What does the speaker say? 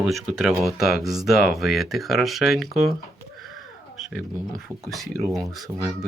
Ручку треба отак здавити хорошенько. Ще якби воно фокусувалося, якби.